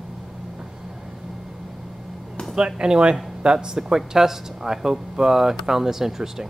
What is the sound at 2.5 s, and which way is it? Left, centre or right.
Speech, right.